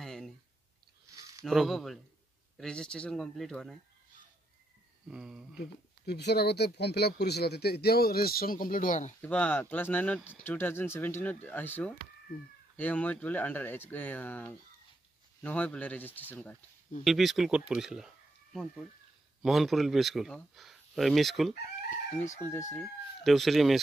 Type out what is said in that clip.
এনেই নহ'ব বোলে, ৰেজিষ্ট্ৰেশ্যন কমপ্লিট হোৱা নাই। 2 বছৰ আগতে form fill up কৰিছিলা, তেতিয়া এতিয়াও ৰেজিষ্ট্ৰেশ্যন কমপ্লিট হোৱা নাই। কিবা ক্লাছ 9ত 2017ত আহিছোঁ, সেই সময়ত বোলে আণ্ডাৰ এজ নহয় বোলে registration card. LP school ক'ত পঢ়িছিলা? মোহনপুৰ। Mohanpur LP school. অঁ। ME school? ME school Deusri. Deusri ME.